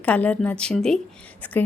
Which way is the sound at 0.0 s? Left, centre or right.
Centre.